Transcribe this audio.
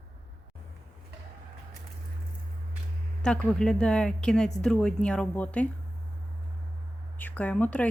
Так виглядає кінець другого дня роботи. Чекаємо третього.